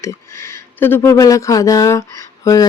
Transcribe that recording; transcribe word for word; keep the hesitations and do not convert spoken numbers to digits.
তো দুপুরবেলা খাওয়া দাওয়া হয়ে গেছে।